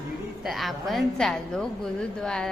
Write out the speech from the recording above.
तर आपण चाललो गुरुद्वारा.